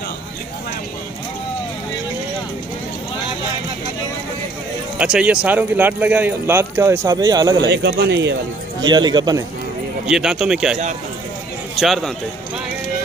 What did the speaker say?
अच्छा, ये सारों की लाट लगा, लाट का हिसाब है या अलग अलग? ये गबन है, ये वाली। ये वाली गबन है। ये दांतों में क्या है? चार दांत है।